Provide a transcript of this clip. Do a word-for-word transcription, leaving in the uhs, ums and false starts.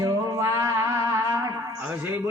વાટ. હવે.